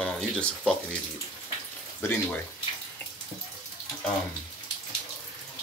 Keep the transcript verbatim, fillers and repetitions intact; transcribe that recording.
On. You're just a fucking idiot. But anyway, um.